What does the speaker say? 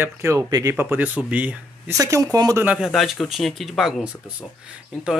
É porque eu peguei para poder subir. Isso aqui é um cômodo, na verdade, que eu tinha aqui de bagunça, pessoal. Então